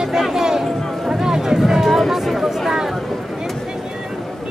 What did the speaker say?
Pepe, agáchese a más un costado.